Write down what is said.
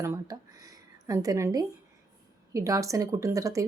అనమాట. అంతేనండి. ఈ డాట్స్ అన్ని కుట్టిన తర్వాత.